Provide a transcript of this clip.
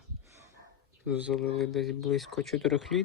Залили десь близько 4 літрів.